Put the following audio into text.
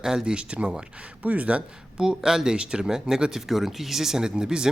El değiştirme var. Bu yüzden bu el değiştirme, negatif görüntü hisse senedinde bizim